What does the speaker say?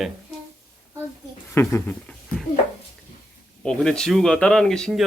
근데 지우가 따라하는 게 신기하다.